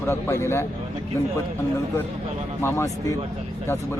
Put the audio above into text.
खुराक पाहिलेला आहे. गणपत अंदलकर मामा असतील, त्याचबरोबर.